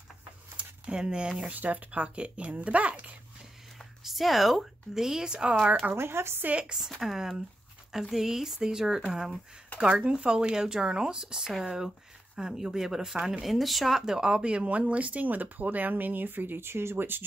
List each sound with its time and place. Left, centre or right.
0.6 s a sound: right
1.5 s speech: right
4.0 s speech: centre; by 5.8 s right
5.9 s speech: right
6.6 s speech: centre; by 17.2 s right